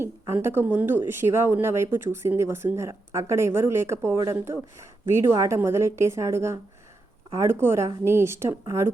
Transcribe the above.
అంతకు ముందు శివ ఉన్న వైపు చూసింది వసుంధర. అక్కడ ఎవరూ లేకపోవడంతో వీడు ఆట మొదలెట్టేశాడుగా, ఆడుకోరా నీ ఇష్టం ఆడుకో.